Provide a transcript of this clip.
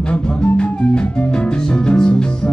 (no speech)